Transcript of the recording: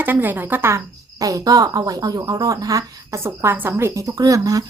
จะเหนื่อยหน่อยก็ตาม แต่ก็เอาไหวเอาอยู่เอารอดนะคะ ประสบความสำเร็จในทุกเรื่องนะคะ